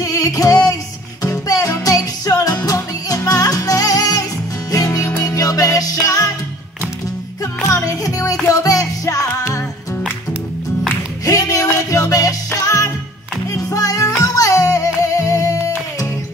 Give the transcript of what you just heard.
Case, you better make sure to put me in my place. Hit me with your best shot. Come on and hit me with your best shot. Hit me with your best shot and fire away.